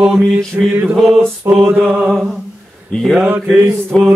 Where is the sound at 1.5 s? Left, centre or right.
Right.